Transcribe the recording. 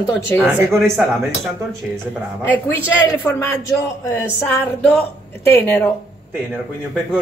Sant'Olcese. Anche con il salame di Sant'Olcese, brava. E qui c'è il formaggio sardo tenero. Tenero, quindi un pecorino.